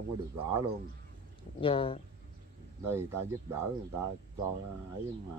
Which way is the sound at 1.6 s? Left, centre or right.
Centre.